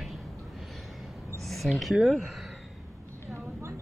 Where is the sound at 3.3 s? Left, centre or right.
Right.